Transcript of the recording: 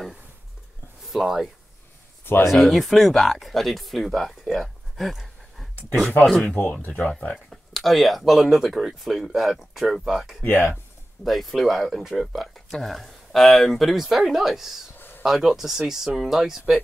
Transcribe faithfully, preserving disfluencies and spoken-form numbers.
Fly. So you, Fly home. you flew back. I did flew back, yeah. Because you're far too important to drive back. Oh yeah. Well, another group flew, uh, drove back. Yeah. They flew out and drove back. Yeah. Um, but it was very nice. I got to see some nice bits.